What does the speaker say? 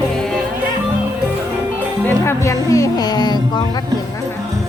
เป็นทะเบียนที่แห่กองกฐินนะคะ